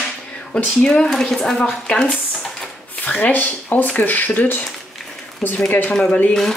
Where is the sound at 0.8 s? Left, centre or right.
Centre.